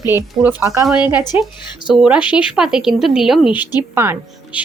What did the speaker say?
Plate পুরো ফাঁকা হয়ে গেছে। সো ওরা শেষ পাতে কিন্তু দিল মিষ্টি পান।